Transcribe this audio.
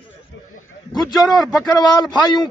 गुज्जर और बकरवाल भाइयों।